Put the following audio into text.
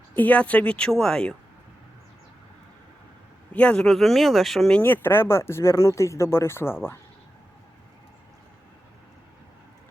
І я це відчуваю. Я зрозуміла, що мені треба звернутися до Борислава.